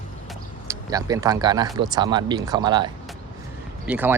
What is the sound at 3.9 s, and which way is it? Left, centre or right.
Speech, centre.